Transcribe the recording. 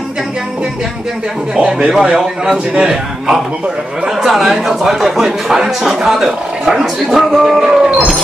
哦，袂歹哦，敢若真的。好，再来要找一个会弹吉他的，弹吉他的。